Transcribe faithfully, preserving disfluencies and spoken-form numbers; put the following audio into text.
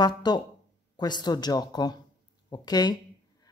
Fatto questo gioco, ok?